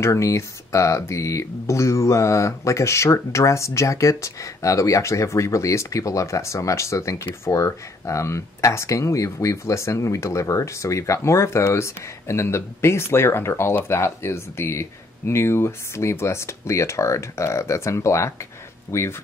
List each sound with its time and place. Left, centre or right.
0.0 s speech: left